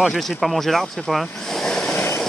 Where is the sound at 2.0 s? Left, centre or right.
Left.